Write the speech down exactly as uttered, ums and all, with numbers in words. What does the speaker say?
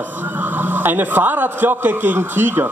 Eine Fahrradglocke gegen Tiger.